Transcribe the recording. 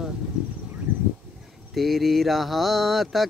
तेरी राह तक।